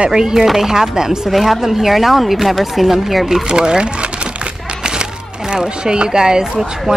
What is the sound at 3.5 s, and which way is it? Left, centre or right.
Speech, right.